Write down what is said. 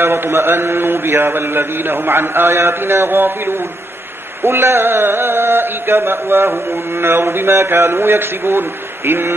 واطمأنوا بها والذين هم عن آياتنا غافلون. أولئك مأواهم النار بما كانوا يكسبون. إن